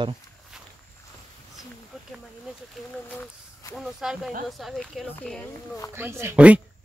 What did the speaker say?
Sí, porque imagínese que uno salga y no sabe qué es lo que uno encuentra. Uy.